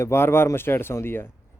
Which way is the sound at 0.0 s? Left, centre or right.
Left.